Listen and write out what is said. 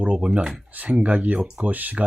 보면 생각이 없고 시가.